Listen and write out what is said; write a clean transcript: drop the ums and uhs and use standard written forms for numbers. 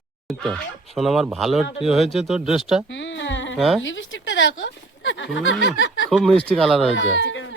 তো শোন, আমার ভালো হয়েছে তো ড্রেসটা। হ্যাঁ, লিপস্টিকটা দেখো, খুব মিষ্টি কালার হয়েছে।